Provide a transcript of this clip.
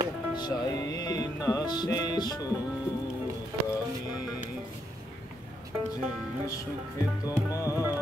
চাই না সেই সুখ আমি, যে সুখে তোমার।